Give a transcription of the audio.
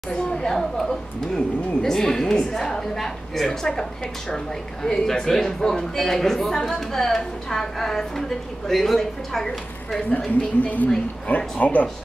Still available. This one, this is in the back. This looks like a picture, like Is that Yeah, you'd see in a good? book. Some of the people use They look like photographers that like make things like Oh, hold on.